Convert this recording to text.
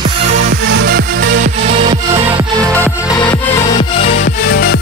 (no speech)